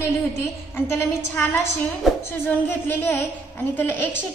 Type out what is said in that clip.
होती आणि त्याला मी छान अशी शिजवून घेतलेली आहे आणि त्याला एक शिट्टी.